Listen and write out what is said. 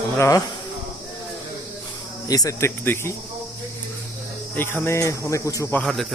আমরা এই সাইডটা একটু দেখি। এখানে অনেক উঁচু পাহাড় দেখতে।